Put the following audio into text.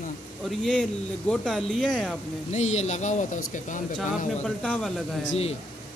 और ये गोटा लिया है आपने? नहीं, ये लगा हुआ था उसके काम पे। अच्छा, आपने पलटा हुआ लगाया जी।